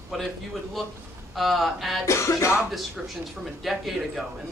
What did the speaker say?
But if you would look at job descriptions from a decade ago and